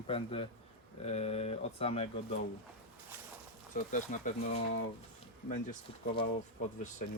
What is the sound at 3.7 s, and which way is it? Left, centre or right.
Speech, left.